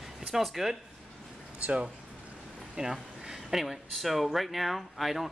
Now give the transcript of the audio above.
It smells good, so, you know. Anyway, so right now, I don't